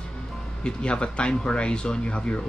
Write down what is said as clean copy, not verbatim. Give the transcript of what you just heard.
You have a time horizon, you have your